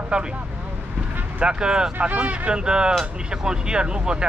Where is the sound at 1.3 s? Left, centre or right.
Right.